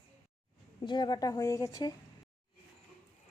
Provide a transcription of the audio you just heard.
জিরা বাটা হয়ে গেছে।